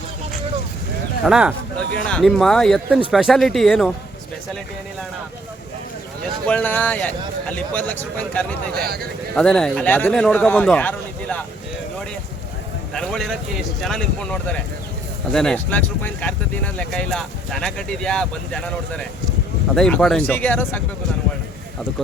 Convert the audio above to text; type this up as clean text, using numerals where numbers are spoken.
ಅಣ್ಣ, ನಿಮ್ಮ ಎತ್ತಿನ ಸ್ಪೆಷಾಲಿಟಿ ಏನು? ಸ್ಪೆಷಾಲಿಟಿ ಏನಿಲ್ಲ ಅಣ್ಣ, ಎತ್ಕೊಳ್ನ ಅಲ್ಲಿ 20 ಲಕ್ಷ ರೂಪಾಯಿ ಕಾರ್ ನಿಂತೈತೆ. ಅದೇನೆ, ಈಗ ಅದನ್ನೇ ನೋಡ್ಕೊಬಂದು. ಯಾರು ನಿಂತಿಲ್ಲ ನೋಡಿ. ದನಗಳಿರೋದಕ್ಕೆ ಎಷ್ಟು ಜನ ನಿಂತ್ಕೊಂಡು ನೋಡ್ತಾರೆ. ಅದೇನೆ. ಎಷ್ಟು ಲಕ್ಷ ರೂಪಾಯಿ ಕಾರ್ ತತ್ತಿ ಅನ್ನೋದು ಲೆಕ್ಕ ಇಲ್ಲ. ದನ ಕಟ್ಟಿದ್ಯಾ, ಬಂದ್ ಜನ ನೋಡ್ತಾರೆ. ಅದೇ ಇಂಪಾರ್ಟೆಂಟು. ಖುಷಿಗೆ ಯಾರೋ ಸಾಕ್ಬೇಕು ದನಗಳನ್ನ. ಅದಕ್ಕೋಸ್ಕರ.